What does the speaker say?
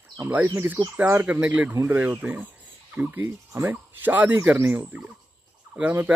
हम लाइफ में किसी को प्यार करने के लिए ढूंढ रहे होते हैं क्योंकि हमें शादी करनी होती है। अगर हमें प्यार